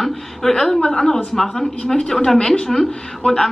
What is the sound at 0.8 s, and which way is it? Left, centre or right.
Speech, left.